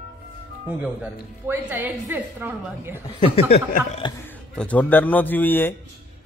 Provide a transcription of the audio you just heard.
શું કેવું તારે? પોઈચા એક્ઝેક્ટ 3 વાગે. તો જોરદાર નો થયું એ.